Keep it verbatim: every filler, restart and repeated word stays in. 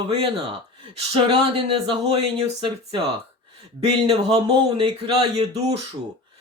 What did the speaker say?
Новина, що рани не загоєні в серцях, біль невгамовний крає душу.